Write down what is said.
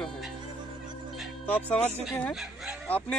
तो आप समझ चुके हैं आपने।